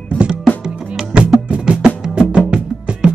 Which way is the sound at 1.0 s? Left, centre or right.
Right.